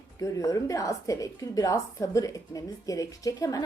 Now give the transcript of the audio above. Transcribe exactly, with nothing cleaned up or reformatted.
görüyorum. Biraz tevekkül, biraz sabır etmemiz gerekecek. Hemen.